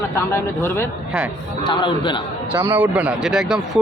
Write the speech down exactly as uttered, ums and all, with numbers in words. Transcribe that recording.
চামড়া এমনি ধরবেন, হ্যাঁ, চামড়া উঠবে না। চামড়া উঠবে না, যেটা একদম ফুল।